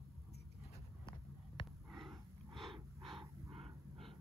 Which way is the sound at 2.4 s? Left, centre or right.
Centre.